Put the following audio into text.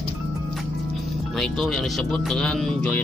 Nah, itu yang disebut dengan join.